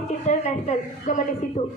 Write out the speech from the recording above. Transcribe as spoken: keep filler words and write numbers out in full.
International ಗಮನಿಸಿತು.